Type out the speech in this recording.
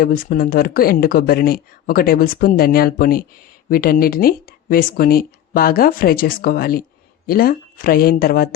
Table spoon అంత వరకు ఎండు కొబ్బరిని, 1 టేబుల్ స్పూన్ ధనియాల పొడి, వీటన్నిటిని వేసుకొని బాగా ఫ్రై చేసుకోవాలి. ఇలా ఫ్రై అయిన తర్వాత.